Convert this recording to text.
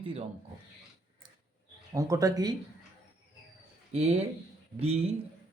অঙ্কটা কি? A B.